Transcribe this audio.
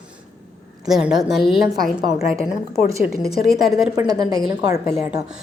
ഇത് കണ്ടോ, നല്ല ഫൈൻ പൗഡറായിട്ട് തന്നെ നമുക്ക് പൊടിച്ച് കിട്ടിയിട്ടുണ്ട്. ചെറിയ തരിതരിപ്പുണ്ടെന്നുണ്ടെങ്കിലും കുഴപ്പമില്ല കേട്ടോ.